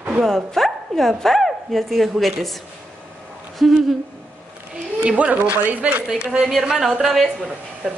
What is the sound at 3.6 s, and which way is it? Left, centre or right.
Speech, centre.